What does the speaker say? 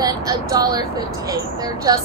$1.58. They're just